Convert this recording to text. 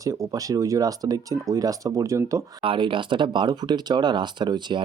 ওপাশের ওই যে রাস্তা দেখছেন ওই রাস্তা পর্যন্ত। আর এই রাস্তাটা 12 ফুটের চওড়া রাস্তা রয়েছে। আর